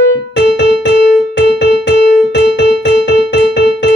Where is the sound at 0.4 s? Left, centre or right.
Left.